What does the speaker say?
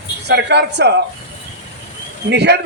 सरकारचं निषेध.